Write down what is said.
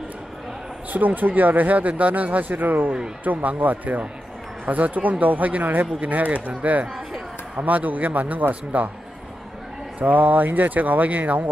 수동 초기화를 해야 된다는 사실을 좀 안 것 같아요. 가서 조금 더 확인을 해보긴 해야겠는데 아마도 그게 맞는 것 같습니다. 자, 이제 제 가방이 나온 것.